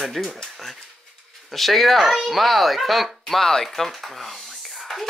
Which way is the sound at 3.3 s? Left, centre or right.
Centre.